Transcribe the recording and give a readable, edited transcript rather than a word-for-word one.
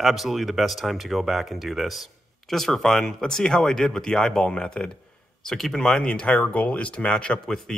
Absolutely the best time to go back and do this. Just for fun, let's see how I did with the eyeball method. So keep in mind the entire goal is to match up with the